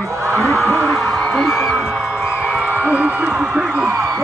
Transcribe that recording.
And it's 40, 45, 46 to tackle.